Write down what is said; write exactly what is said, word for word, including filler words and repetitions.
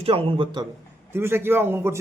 অঙ্কন করতে হবে। ত্রিভুজটা কীভাবে অঙ্কন করছি?